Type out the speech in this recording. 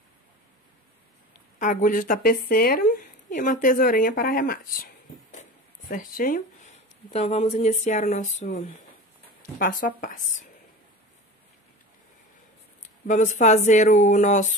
Agulha de tapeceiro e uma tesourinha para arremate. Certinho? Então, vamos iniciar o nosso passo a passo. Vamos fazer o nosso